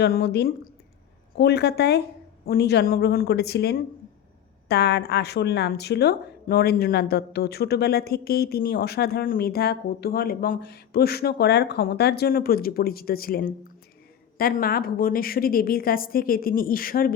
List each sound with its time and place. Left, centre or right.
0.0 s a woman's voice: left